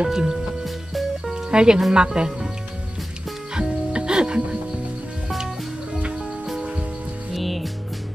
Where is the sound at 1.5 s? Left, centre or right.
Right.